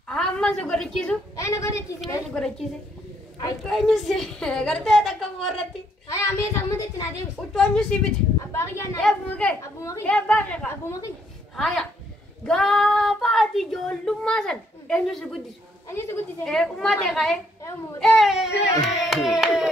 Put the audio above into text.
Amma si godhachiisu. Ee, na godhachiisi mee. Si godhachiise. Huccuu eenyu si gartee takka warratti. Haya, mee salmata itti naa deebisi. Huccuu eenyu si bite? Abbaa kiyyaan naa. Ee, abbuma kee. Abbuma kiyya. Ee, abbaa kee. Abbuma kiyya. Haya. Gaafa ati ijoollummaa san eenyu si guddisu? Eenyu si guddise? Ee, ummaa ta'e kaa'ee. Ee, ummuma. Ee.